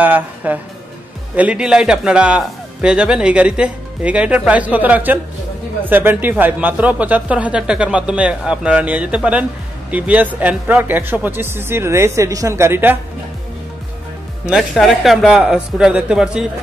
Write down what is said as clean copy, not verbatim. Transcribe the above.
LED light আপনারা পেয়ে যাবেন এই গাড়িতে। এই গাড়িটার প্রাইস কত রাখছেন? 75, মাত্র 75,000 টাকার মাধ্যমে আপনারা নিয়ে যেতে পারেন টিভিএস এনটর্ক 125 সিসির রেস এডিশন গাড়িটা। নেক্সট আরেকটা আমরা স্কুটার দেখতে পাচ্ছি।